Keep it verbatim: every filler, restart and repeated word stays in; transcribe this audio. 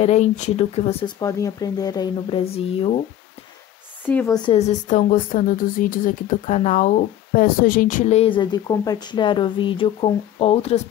Diferente do que vocês podem aprender aí no Brasil. Se vocês estão gostando dos vídeos aqui do canal, peço a gentileza de compartilhar o vídeo com outras.